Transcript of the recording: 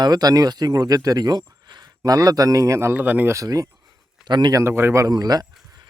தண்ணி வசதி உங்களுக்கே தெரியும். நல்ல தண்ணிங்க, நல்ல தண்ணி வசதி. தண்ணிக்கு எந்த குறைபாடும் இல்லை.